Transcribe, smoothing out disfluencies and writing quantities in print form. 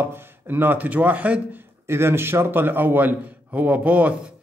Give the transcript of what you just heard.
الناتج 1. إذا الشرط الأول هو both.